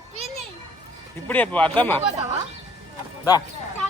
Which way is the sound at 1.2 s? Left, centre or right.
Centre.